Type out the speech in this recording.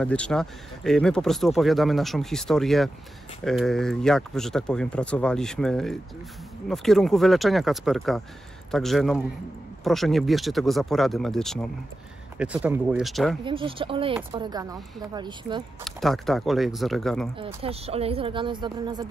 Medyczna. My po prostu opowiadamy naszą historię, jak, że tak powiem, pracowaliśmy no, w kierunku wyleczenia Kacperka. Także no, proszę nie bierzcie tego za poradę medyczną. Co tam było jeszcze? Wiem, że jeszcze olejek z oregano dawaliśmy. Tak, olejek z oregano. Też olejek z oregano jest dobry na